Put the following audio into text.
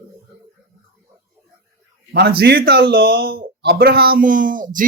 మన జీవితాల్లో అబ్రహాము.